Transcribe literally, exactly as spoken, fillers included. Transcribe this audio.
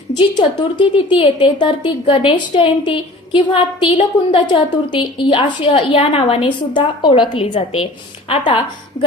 जी चतुर्थी तिथी येते तर ती गणेश जयंती किंवा तिलकुंद चतुर्थी या नावाने सुद्धा ओळखली जाते. आता.